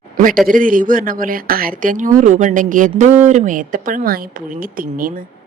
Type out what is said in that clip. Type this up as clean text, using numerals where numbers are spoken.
വെട്ടത്തിൽ ദിലീപ് പറഞ്ഞ പോലെ 1500 രൂപ ഉണ്ടെങ്കിൽ എന്തോ ഒരു മേത്തപ്പഴം വാങ്ങി പുഴുങ്ങി തിന്നേന്ന്.